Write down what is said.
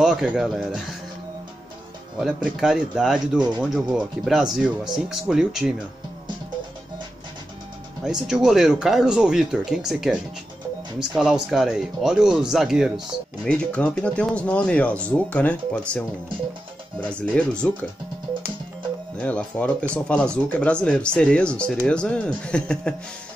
Soccer, galera. Olha a precariedade do... Onde eu vou aqui? Brasil. Assim que escolhi o time, ó. Aí você tinha o goleiro, Carlos ou Vitor? Quem que você quer, gente? Vamos escalar os caras aí. Olha os zagueiros. O meio de campo ainda tem uns nomes aí, ó. Zuca, né? Pode ser um brasileiro, Zuca. Né? Lá fora o pessoal fala Zuca é brasileiro. Cerezo, Cerezo é...